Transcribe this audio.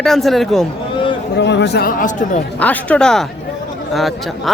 আনছেন এরকম? 8টা। আচ্ছা।